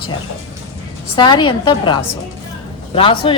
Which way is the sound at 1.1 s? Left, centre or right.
Centre.